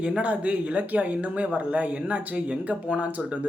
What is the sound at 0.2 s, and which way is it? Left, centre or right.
Speech, right.